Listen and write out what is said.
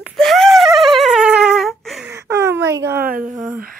Oh my god.